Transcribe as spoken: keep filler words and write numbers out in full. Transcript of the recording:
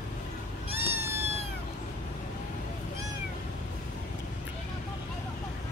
(no speech)